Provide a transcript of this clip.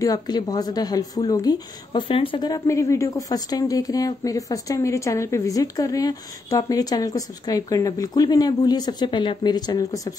आपके लिए बहुत ज़्यादा हेल्पफुल होगी। और फ्रेंड्स, अगर आप मेरी वीडियो को फर्स्ट टाइम देख रहे हैं, आप मेरे फर्स्ट टाइम मेरे चैनल पे विजिट कर रहे हैं, तो आप मेरे चैनल को सब्सक्राइब करना बिल्कुल भी नहीं भूलिए। सबसे पहले आप मेरे चैनल को सब्सक्राइब।